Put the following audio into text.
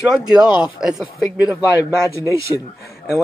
Shrugged it off as a figment of my imagination and